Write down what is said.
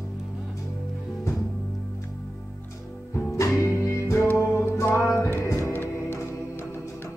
He knows my name.